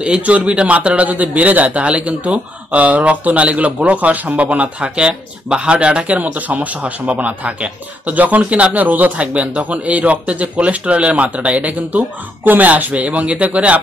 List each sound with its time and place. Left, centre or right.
0.0 s a man's voice: right